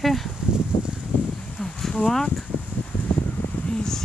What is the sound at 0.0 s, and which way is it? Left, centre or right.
Speech, centre.